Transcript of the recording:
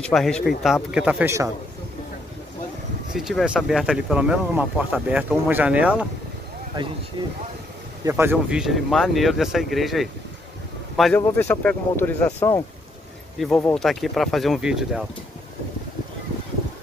Gente vai respeitar porque tá fechado. Se tivesse aberto ali, pelo menos uma porta aberta ou uma janela, a gente ia fazer um vídeo ali maneiro dessa igreja aí. Mas eu vou ver se eu pego uma autorização e vou voltar aqui para fazer um vídeo dela.